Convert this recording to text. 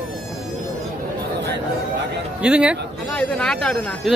இதுங்க? இது நாட்டாடுண்ணா. இது.